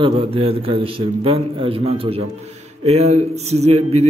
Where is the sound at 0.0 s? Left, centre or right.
Right.